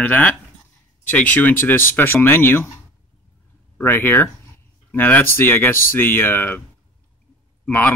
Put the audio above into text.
That takes you into this special menu right here. Now that's the, I guess, the model.